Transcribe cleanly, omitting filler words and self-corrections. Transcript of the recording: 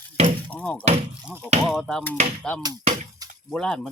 ของเฮาก็ขอเอาตามโบราณ